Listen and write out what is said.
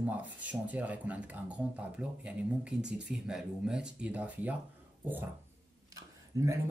في ال chantier غيكون عندك un grand tableau، يعني ممكن تزيد فيه معلومات إضافية أخرى. المعلومات.